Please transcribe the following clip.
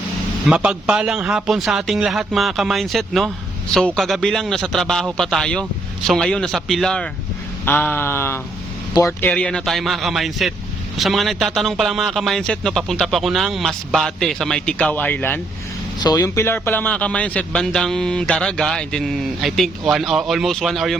Mapagpalang hapon sa ating lahat, mga ka-mindset, no? So kagabi lang nasa trabaho pa tayo. So ngayon nasa Pilar port area na tayo, mga ka-mindset. So, sa mga nagtatanong pala, mga ka-mindset, no, papunta pa ako ng Masbate sa may Ticao Island. So yung Pilar pala, mga ka-mindset, bandang Daraga, and then I think almost 1 hour yung